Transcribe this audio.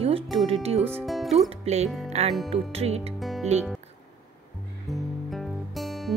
Used to reduce tooth plaque and to treat leak.